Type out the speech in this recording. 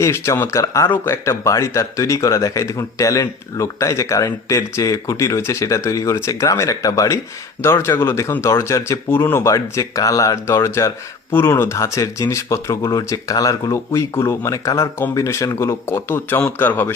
বেশ চমৎকার। আরও একটা বাড়ি তার তৈরি করা দেখায়। দেখুন ট্যালেন্ট লোকটাই যে কারেন্টের যে খুঁটি রয়েছে সেটা তৈরি করেছে। গ্রামের একটা বাড়ি। দরজাগুলো দেখুন, দরজার যে পুরনো বাড়ির যে কালার, দরজার পুরনো ধাঁচের জিনিসপত্রগুলোর যে কালারগুলো, ওইগুলো মানে কালার কম্বিনেশনগুলো কত চমৎকারভাবে।